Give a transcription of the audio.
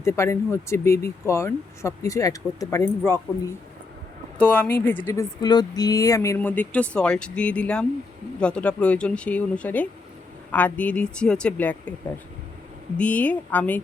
দিতে পারেন হচ্ছে বেবি কর্ন, সব কিছু অ্যাড করতে পারেন, ব্রকলি। তো আমি ভেজিটেবলসগুলো দিয়ে আমি এর মধ্যে একটু সল্ট দিয়ে দিলাম যতটা প্রয়োজন সেই অনুসারে, আর দিয়ে দিচ্ছি হচ্ছে ব্ল্যাক পেপার। দিয়ে আমি